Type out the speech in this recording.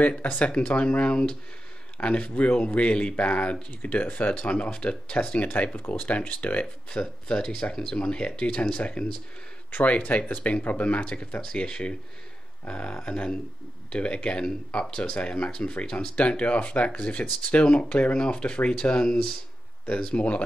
It a second time round, and if real, really bad, you could do it a third time after testing a tape. Of course, don't just do it for 30 seconds in one hit. Do 10 seconds, try your tape that's being problematic if that's the issue, and then do it again up to, say, a maximum 3 times. Don't do it after that, because if it's still not clearing after 3 turns, there's more